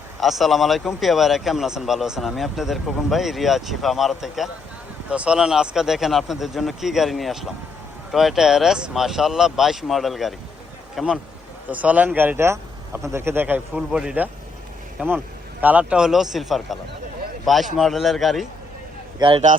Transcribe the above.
আসসালামু আলাইকুম প্রিয় ভাইরা, কেমন আছেন? ভালো আছেন? আমি আপনাদের খোকন ভাই, রিয়াদ শিফা মারা থেকে। তো চলেন আজকে দেখেন আপনাদের জন্য কি গাড়ি নিয়ে আসলাম। টয়োটা RS, মাশাআল্লাহ 22 মডেল গাড়ি, কেমন? তো চলেন গাড়িটা আপনাদেরকে দেখাই, ফুল বডিটা কেমন। কালারটা হলো সিলভার কালার, 22 মডেলের গাড়ি। গাড়িটা।